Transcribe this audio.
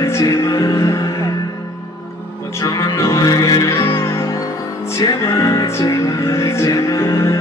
TMI. 어쩌면 너에게 TMI, TMI, TMI.